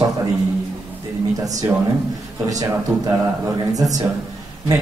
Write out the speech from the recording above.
Sorta di delimitazione dove c'era tutta l'organizzazione.